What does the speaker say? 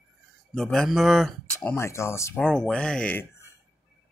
November? Oh my god, it's far away.